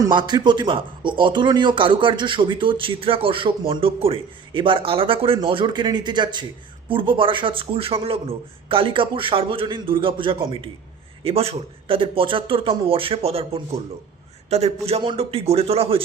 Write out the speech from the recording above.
মাতৃপ্রতিমা ও অতুলনীয় কারুকার্য শোভিত চিত্রাকর্ষক মণ্ডপ করে এবার আলাদা করে নজর কেড়ে নিতে যাচ্ছে পূর্ব বারাসাত স্কুল সংলগ্ন কালিকাপুর সার্বজনীন দুর্গাপূজা কমিটি। এবছর তাদের ৭৫তম বর্ষে পদার্পণ করল। তাদের পূজা মণ্ডপটি গড়ে তোলা হয়েছে।